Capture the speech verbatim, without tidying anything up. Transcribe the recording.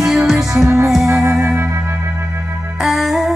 Wishing well. I